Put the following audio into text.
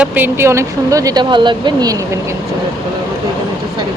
প্রিন্টই অনেক সুন্দর, যেটা ভালো লাগবে নিয়ে নেবেন কিন্তু। মধ্যে এখানে হচ্ছে শাড়ি।